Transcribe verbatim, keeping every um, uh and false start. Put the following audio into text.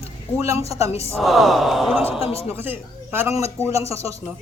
Kulang sa tamis. Kulang sa tamis, no? Kasi parang nagkulang sa sauce, no?